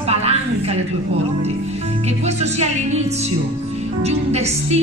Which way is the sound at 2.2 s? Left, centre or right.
Right.